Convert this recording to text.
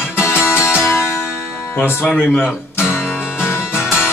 Ona stvarno ima.